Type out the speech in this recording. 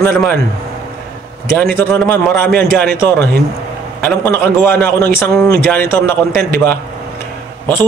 Na naman. Janitor na naman. Marami ang janitor. Alam ko nakagawa na ako ng isang janitor na content, di ba?